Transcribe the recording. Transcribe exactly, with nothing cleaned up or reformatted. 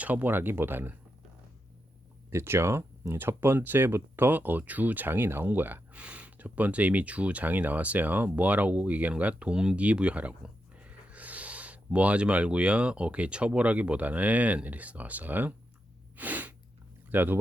처벌하기보다는. 됐죠? 음, 첫 번째부터 어, 주장이 나온 거야. 첫 번째 이미 주장이 나왔어요. 뭐 하라고 얘기하는 거야? 동기부여하라고. 뭐 하지 말고요. 오케이, 처벌하기보다는 이렇게 나왔어요. 자, 두.